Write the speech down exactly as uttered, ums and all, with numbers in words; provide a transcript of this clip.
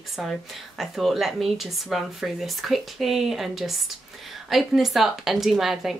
So I thought, let me just run through this quickly and just open this up and do my advent.